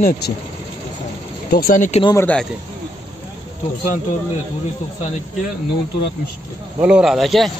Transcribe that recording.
Nechi? 92 nomerda ayting. 94 492 0462. Bo'laveradi aka.